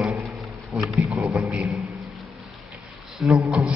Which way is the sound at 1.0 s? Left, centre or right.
Centre.